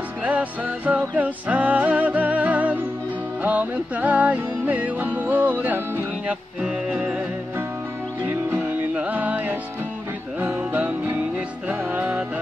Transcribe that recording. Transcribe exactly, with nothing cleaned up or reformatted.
Graças alcançadas, aumentai o meu amor e a minha fé, iluminai a escuridão da minha estrada.